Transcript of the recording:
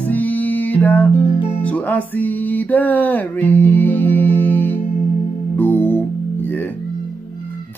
Si, da. So I si, da, re, do, yeah.